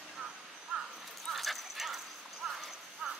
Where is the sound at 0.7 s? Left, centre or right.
Centre.